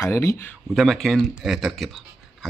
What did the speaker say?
حراري، وده مكان تركيبها.